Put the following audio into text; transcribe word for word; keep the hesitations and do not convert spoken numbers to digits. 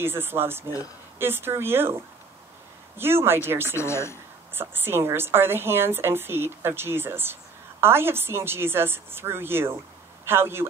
Jesus loves me is through you. You, my dear senior, seniors, are the hands and feet of Jesus. I have seen Jesus through you, how you